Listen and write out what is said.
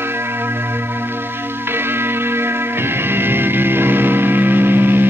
(no speech)